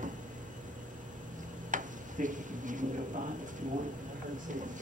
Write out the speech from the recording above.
I think you could even go 5 if you wanted.